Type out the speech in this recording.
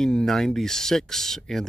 1996 and